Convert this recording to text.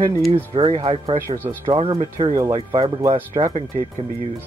Tend to use very high pressures, a stronger material like fiberglass strapping tape can be used.